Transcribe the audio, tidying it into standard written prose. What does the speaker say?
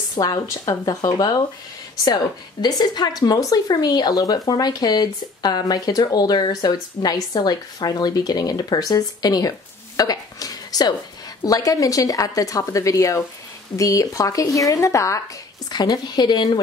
Slouch of the Hobo. So this is packed mostly for me, a little bit for my kids. My kids are older, so it's nice to like finally be getting into purses. Anywho, okay. So like I mentioned at the top of the video, the pocket here in the back is kind of hidden.